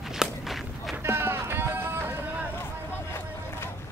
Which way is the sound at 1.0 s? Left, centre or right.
Right.